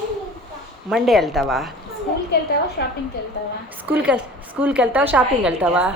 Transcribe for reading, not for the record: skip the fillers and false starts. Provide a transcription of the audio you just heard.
Monday వెళ్తావా? స్కూల్కి వెళ్తావా, షాపింగ్కి వెళ్తావా? స్కూల్కి వెళ్తావా, షాపింగ్ వెళ్తావా?